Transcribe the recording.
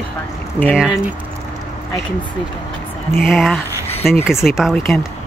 Fun. Yeah. And then I can sleep in on Saturday. Yeah. Then you can sleep all weekend.